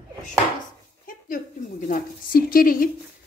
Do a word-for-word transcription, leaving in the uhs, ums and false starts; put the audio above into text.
Şöyle hep döktüm bugün arkadaşlar. Silkeleyin.